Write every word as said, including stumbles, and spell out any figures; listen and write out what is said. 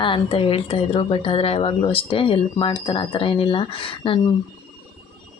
ಅಂತ ಹೇಳ್ತಾಯಿದ್ರು. ಬಟ್ ಆದರೆ ಯಾವಾಗಲೂ ಅಷ್ಟೇ ಹೆಲ್ಪ್ ಮಾಡ್ತಾರೆ, ಆ ಥರ ಏನಿಲ್ಲ. ನಾನು.